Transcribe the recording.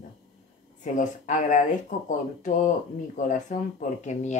Se los agradezco con todo mi corazón porque mi